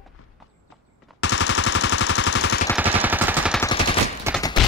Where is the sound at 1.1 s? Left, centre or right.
Left.